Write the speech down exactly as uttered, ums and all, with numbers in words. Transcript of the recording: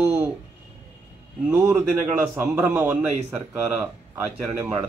ನೂರು ದಿನಗಳ ಸಂಭ್ರಮವನ್ನು ಈ ಸರ್ಕಾರ ಆಚರಣೆ ಮಾಡುತ್ತೆ.